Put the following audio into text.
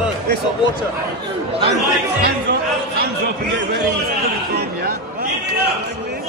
It's hot water. Hands up, hands up and get ready. He's coming from, yeah?